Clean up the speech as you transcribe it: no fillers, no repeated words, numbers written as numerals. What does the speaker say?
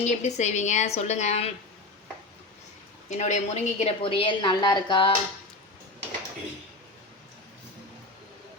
நீங்கள் எப்படி செய்வீங்க சொல்லுங்கள். என்னுடைய முருங்கைக்கீரை பொரியல் நல்லா இருக்கா?